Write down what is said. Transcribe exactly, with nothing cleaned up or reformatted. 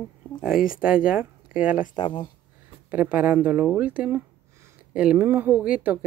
Ahí está ya, que ya la estamos preparando lo último. El mismo juguito que